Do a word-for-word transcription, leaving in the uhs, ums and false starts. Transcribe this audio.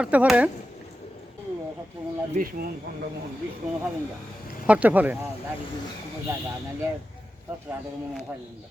করতে পারেন? বিশ মন, পনেরো মন, বিশ মন পাবেন। করতে পারেন। হ্যাঁ, গাড়ি খুব জায়গা, নাহলে সতেরো আঠারো মন পাবেন।